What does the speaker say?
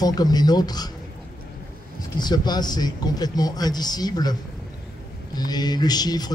Comme les nôtres, ce qui se passe est complètement indicible. Le chiffre